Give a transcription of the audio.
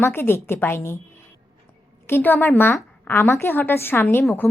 আমাকে দেখতে পায়নি, কিন্তু আমার মা আমাকে হঠাৎ সামনে মুখোমুখি।